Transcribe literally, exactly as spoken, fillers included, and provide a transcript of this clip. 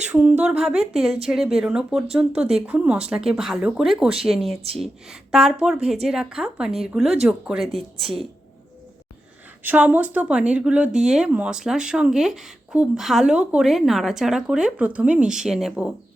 সুন্দরভাবে তেল ছেড়ে বেরোনো পর্যন্ত দেখুন মশলাকে ভালো করে কষিয়ে নিয়েছি। তারপর ভেজে রাখা পনিরগুলো যোগ করে দিচ্ছি। সমস্ত পনিরগুলো দিয়ে মশলার সঙ্গে খুব ভালো করে নাড়াচাড়া করে প্রথমে মিশিয়ে নেব।